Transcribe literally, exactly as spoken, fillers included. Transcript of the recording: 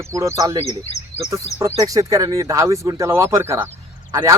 पुढं चालले गेले. तर तसंच प्रत्येक शेतकऱ्यांनी दहा वीस गुंठ्याला वापर करा आणि.